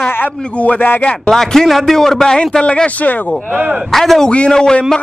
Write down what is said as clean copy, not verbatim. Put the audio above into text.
Amnigu wadaagaan, laakiin haddii warbaahinta laga sheego, cadowgiina way.